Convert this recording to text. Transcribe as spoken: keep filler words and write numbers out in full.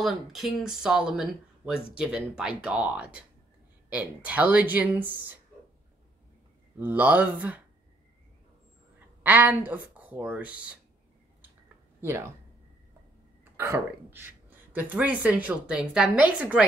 King Solomon was given by God. Intelligence, love, and of course, you know, courage. The three essential things that makes a great